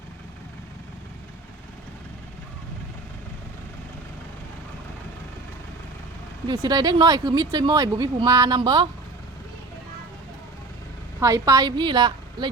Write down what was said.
อยู่สิได้เด็กน้อยคือมิดใจม้อย บ่มีผู้มานำบ่ ไผไปพี้ละ แล้ว